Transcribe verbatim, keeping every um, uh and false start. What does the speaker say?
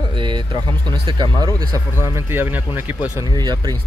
Eh, trabajamos con este Camaro, desafortunadamente ya venía con un equipo de sonido ya preinstalado.